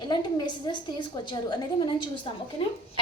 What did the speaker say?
ఎలాంటి మెసేజెస్ తీసుకొచ్చారు అనేది మనం చూస్తాం, ఓకేనా?